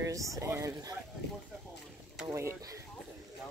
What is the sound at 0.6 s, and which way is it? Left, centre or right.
Speech, right.